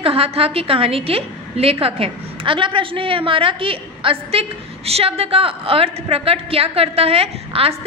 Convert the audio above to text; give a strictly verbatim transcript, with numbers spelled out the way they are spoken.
कहा था कि कहानी के लेखक हैं। अगला प्रश्न है हमारा कि अस्तिक शब्द का अर्थ प्रकट क्या करता है? आस्तिक।